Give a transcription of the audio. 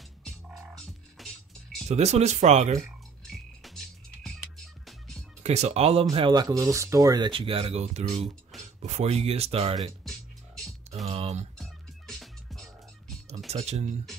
So this one is Frogger. Okay, so all of them have like a little story that you got to go through before you get started. I'm touching.